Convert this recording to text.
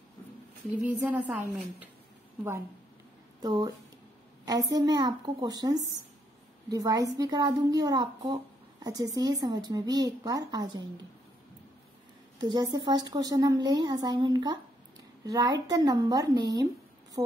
Revision assignment 1। तो ऐसे मैं आपको क्वेश्चंस रिवाइज भी करा दूंगी और आपको अच्छे से ये समझ में भी एक बार आ जाएंगे। तो जैसे फर्स्ट क्वेश्चन हम लें असाइनमेंट का, write the number name.